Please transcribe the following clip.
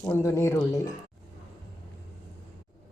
ಒಂದು ನೀರುಳ್ಳಿ.